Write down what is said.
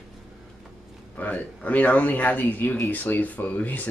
But, I mean, I only have these Yugi sleeves for a reason.